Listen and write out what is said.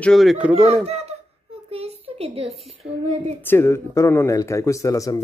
Giocatori del Crotone? Questo che devo Sì, però non è il CAI, questa è la San.